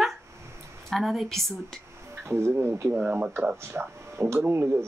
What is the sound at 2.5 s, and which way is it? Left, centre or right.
Speech, right.